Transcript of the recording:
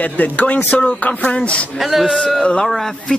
At the Going Solo conference. Hello. With Laura.